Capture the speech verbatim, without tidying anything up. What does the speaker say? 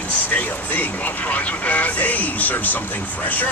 Stale thing. Want fries with that? They serve something fresher.